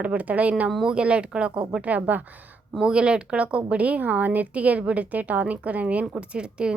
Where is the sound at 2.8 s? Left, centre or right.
Centre.